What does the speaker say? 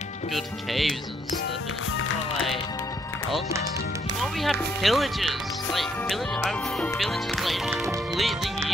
good caves and stuff. It was more like all sorts. Before we had pillagers, like village. I remember villages like just completely.